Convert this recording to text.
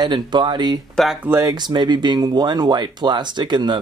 And body, back legs maybe being one white plastic and the